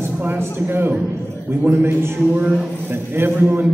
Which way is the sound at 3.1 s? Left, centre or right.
Right.